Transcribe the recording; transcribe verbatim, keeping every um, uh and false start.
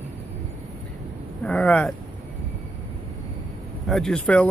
All right. I just fell.